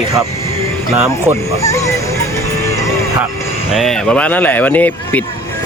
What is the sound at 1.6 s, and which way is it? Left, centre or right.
Speech, centre.